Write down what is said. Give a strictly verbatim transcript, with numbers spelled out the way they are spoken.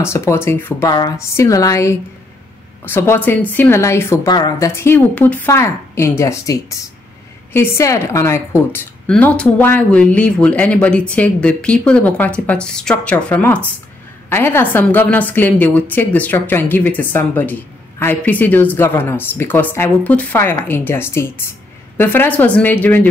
Supporting Fubara, Siminalayi, supporting Siminalayi Fubara, that he will put fire in their state. He said, and I quote, "Not while we live will anybody take the People Democratic Party structure from us. I heard that some governors claim they will take the structure and give it to somebody. I pity those governors because I will put fire in their state." The threat was made during the